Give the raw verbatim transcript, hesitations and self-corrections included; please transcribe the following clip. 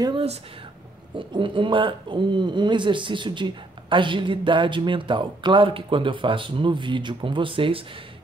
Apenas uma, um, um exercício de agilidade mental. Claro que quando eu faço no vídeo com vocês,